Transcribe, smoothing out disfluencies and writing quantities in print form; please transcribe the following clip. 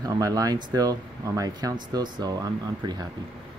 On my line still, on my account still, so I'm pretty happy.